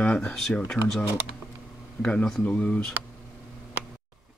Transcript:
See how it turns out. I got nothing to lose.